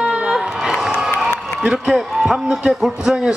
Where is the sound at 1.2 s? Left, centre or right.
Centre.